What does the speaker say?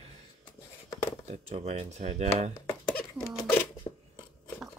Kita cobain saja. Wow. Aku